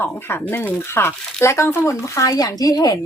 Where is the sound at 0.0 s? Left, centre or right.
Left.